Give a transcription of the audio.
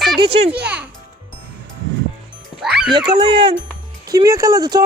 Geçin. Yakalayın. Kim yakaladı?